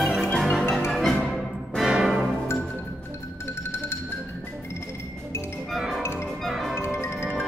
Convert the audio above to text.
(no speech)